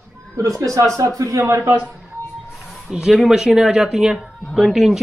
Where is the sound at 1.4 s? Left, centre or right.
Right.